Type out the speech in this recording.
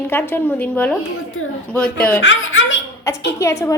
কার জন্মদিন বলো? বোতল। আজ কি কি আছে বলো?